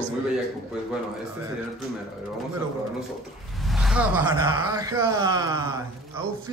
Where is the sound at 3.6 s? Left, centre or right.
Centre.